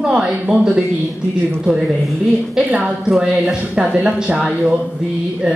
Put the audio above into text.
Uno è Il mondo dei vinti di Nuto Revelli e l'altro è La città dell'acciaio di